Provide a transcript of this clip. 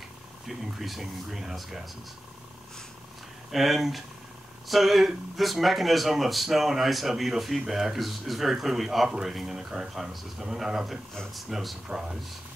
to increasing greenhouse gases. And so this mechanism of snow and ice albedo feedback is very clearly operating in the current climate system, and I don't think that's no surprise.